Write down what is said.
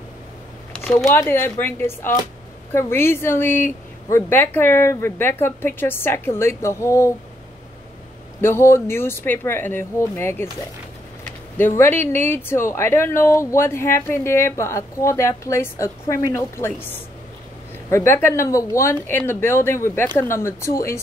So why did I bring this up? Because recently, Rebecca picture circulate the whole newspaper and the whole magazine. They really need to, I don't know what happened there, but I call that place a criminal place. Rebecca number 1 in the building, Rebecca number 2 in.